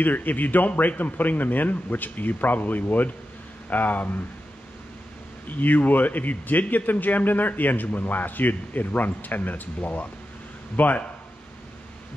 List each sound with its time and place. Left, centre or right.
0.0 s a man's voice: left
5.5 s a man's voice: left
10.8 s a man's voice: left